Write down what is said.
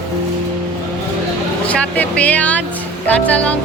সাথে পেঁয়াজ, কাঁচা লঙ্কা।